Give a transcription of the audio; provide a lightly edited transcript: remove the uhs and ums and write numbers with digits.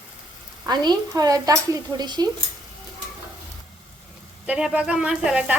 आणि हळद टाकली थोडीशी. तर ह्या बघा मसाला.